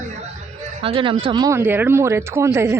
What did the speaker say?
ಹಾಗೆ ನಮ್ಮ ತಮ್ಮ ಒಂದು ಎರಡು ಮೂರು ಎತ್ಕೊತ ಇದ್ದಾನೆ.